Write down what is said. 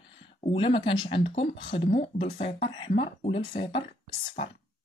ولا ما كانش عندكم خدموا بالفيطر أحمر ولا الفيطر الصفر.